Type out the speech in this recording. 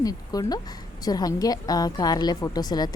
ನಿಂತ್ಕೊಂಡು ಚೂರು ಹಾಗೆ ಕಾರಲ್ಲೇ ಫೋಟೋಸ್ ಎಲ್ಲ.